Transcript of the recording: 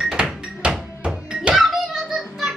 Ja, vi.